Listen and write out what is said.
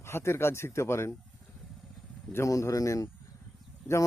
হাতের কাজ শিখতে পারেন। যেমন ধরে নেন, যেমন।